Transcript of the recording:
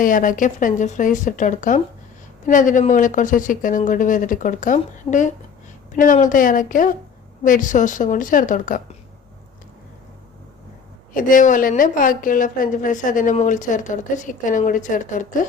തയ്യാറാക്കിയ French fries ഇട്ട് കൊടുക്കാം. പിന്നെ അതിന് മുകളിൽ കുറച്ച് ചിക്കനും കൂടി വിതറി കൊടുക്കാം. എന്നിട്ട് പിന്നെ നമ്മൾ തയ്യാറാക്കിയ വെജ് സോസും കൂടി ചേർത്ത് കൊടുക്കാം. ഇതേപോലെ തന്നെ ബാക്കിയുള്ള ഫ്രഞ്ച് ഫ്രൈസ് അതിന് മുകളിൽ ചേർത്ത് കൊടുത്ത് ചിക്കനും കൂടി ചേർത്ത് കൊടുത്ത്.